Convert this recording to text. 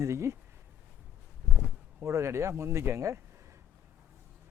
இருக்கு. உடனடியாக முந்திக்கங்க.